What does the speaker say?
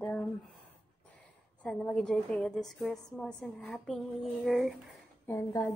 Sana mag-enjoy kayo this Christmas and Happy New Year. And God